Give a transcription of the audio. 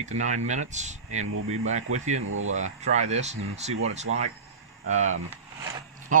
8 to 9 minutes, and we'll be back with you, and we'll try this and see what it's like.